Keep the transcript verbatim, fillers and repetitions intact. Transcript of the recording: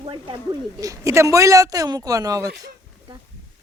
બોલતા ભૂલી ગઈ. એ તમે બોલ્યા તો મૂકવાનો આવત.